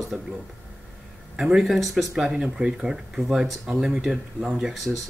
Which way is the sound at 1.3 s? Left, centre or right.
Centre.